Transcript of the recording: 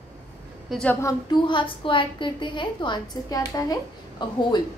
तो जब हम टू हाफ्स को ऐड करते हैं तो आंसर क्या आता है? A whole.